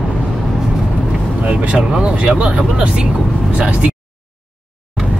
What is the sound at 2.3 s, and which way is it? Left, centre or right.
Speech, right.